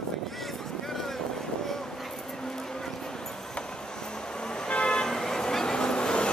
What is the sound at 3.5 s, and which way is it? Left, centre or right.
Vehicle, centre.